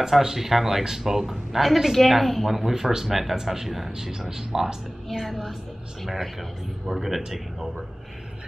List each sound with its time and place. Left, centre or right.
0.0 s speech: centre
2.7 s speech: centre
5.2 s speech: centre